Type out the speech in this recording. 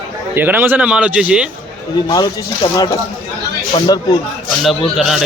ఎక్కడ వస్తున్నా మాల్ వచ్చేసి? ఇది మాల్ వచ్చేసి కర్ణాటక, పండర్పూర్. పండాపూర్, కర్ణాటక.